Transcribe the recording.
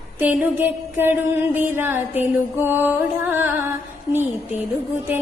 తెలుగెక్కడుందిరా తెలుగోడా, నీ తెలుగు.